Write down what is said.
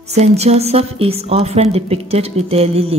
Saint Joseph is often depicted with a lily.